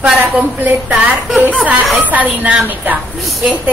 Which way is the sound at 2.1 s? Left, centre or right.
Centre.